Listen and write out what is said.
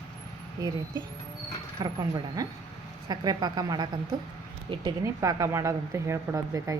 ಈ ರೀತಿ ಹರ್ಕೊಂಡ್ಬಿಡೋಣ. ಸಕ್ಕರೆ ಪಾಕ ಮಾಡೋಕ್ಕಂತೂ ಇಟ್ಟಿದ್ದೀನಿ. ಪಾಕ ಮಾಡೋದಂತೂ ಹೇಳ್ಕೊಡೋದು ಬೇಕಾಗಿ.